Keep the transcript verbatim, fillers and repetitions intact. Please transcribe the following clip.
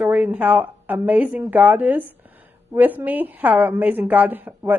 Story and how amazing God is with me, how amazing God, what.